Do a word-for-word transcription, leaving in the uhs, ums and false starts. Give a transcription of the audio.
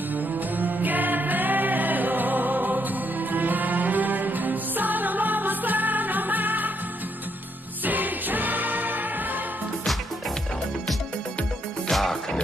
Che vero, sono un uomo strano ma sincero.